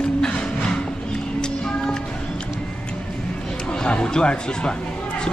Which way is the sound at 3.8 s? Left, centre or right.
Left.